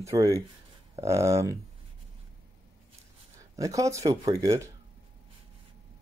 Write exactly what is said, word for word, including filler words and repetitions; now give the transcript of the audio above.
Through. Um, and the cards feel pretty good.